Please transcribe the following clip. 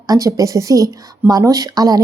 అని చెప్పేసేసి మనోజ్ అలానే.